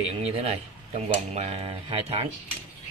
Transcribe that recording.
Như thế này trong vòng 2 tháng.